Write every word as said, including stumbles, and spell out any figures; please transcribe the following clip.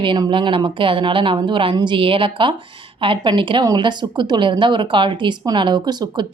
வேணும்லங்க நமக்கு. அதனால் நான் வந்து ஒரு அஞ்சு ஏலக்காய் ஆட் பண்ணிக்கிறேன். உங்கள்கிட்ட சுக்குத்தூள் இருந்தால் ஒரு கால் டீஸ்பூன் அளவுக்கு சுக்கு.